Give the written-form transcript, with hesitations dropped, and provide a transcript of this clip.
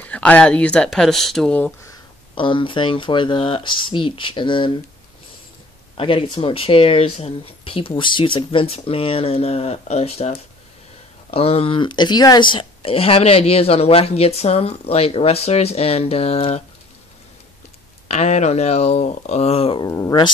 I had to use that pedestal thing for the speech, and then I gotta get some more chairs and people with suits like Vince McMahon and other stuff. If you guys have any ideas on where I can get some, like, wrestlers and, I don't know,